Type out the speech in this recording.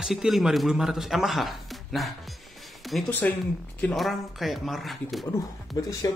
Capacity 5500 mAh. Nah, ini tuh sering bikin orang kayak marah gitu. Aduh, berarti Xiaomi